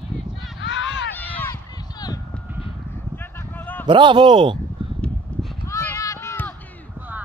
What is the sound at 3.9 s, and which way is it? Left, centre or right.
Speech, centre.